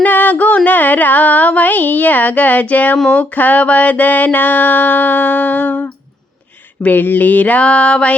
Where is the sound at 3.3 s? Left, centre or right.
Left.